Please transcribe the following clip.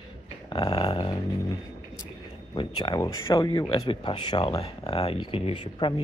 Which I will show you as we pass shortly. You can use your Premier.